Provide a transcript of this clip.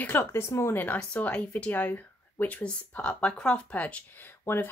O'clock this morning, I saw a video which was put up by Craft Purge, one of